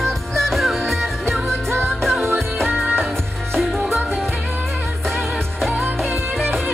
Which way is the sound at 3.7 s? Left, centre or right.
Right.